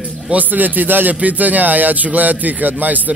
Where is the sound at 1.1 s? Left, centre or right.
Right.